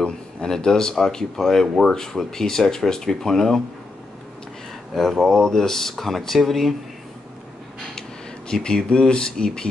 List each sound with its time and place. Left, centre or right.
0.6 s speech: centre
4.9 s speech: centre
8.6 s speech: centre